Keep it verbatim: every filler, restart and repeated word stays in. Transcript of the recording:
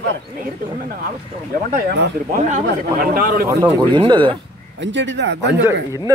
எவன்டா ஏமாத்திருப்பான்? என்னது? அஞ்சடி தான். அஞ்சு என்ன?